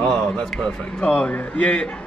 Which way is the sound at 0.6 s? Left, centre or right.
Left.